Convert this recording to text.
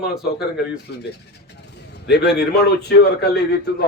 మనకు సౌకర్యం కలిగిస్తుంది. రేపు నిర్మాణం వచ్చే వరకల్లా ఏదైతుందో.